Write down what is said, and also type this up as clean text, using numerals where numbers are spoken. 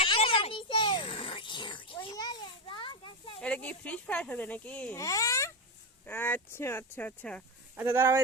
এটা কি fish fry হবে নাকি? হ্যাঁ। আচ্ছা আচ্ছা আচ্ছা আচ্ছা, দাঁড়াও।